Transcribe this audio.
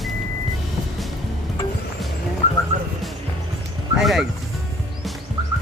Hi guys.